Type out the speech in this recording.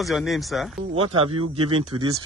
What's your name, sir? What have you given to this?